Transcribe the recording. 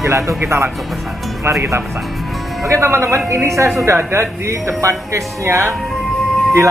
Gelato, kita langsung pesan. Mari kita pesan. Oke teman-teman, ini saya sudah ada di depan case-nya.